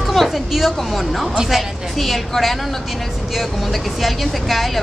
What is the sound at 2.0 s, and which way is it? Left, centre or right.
Speech, centre.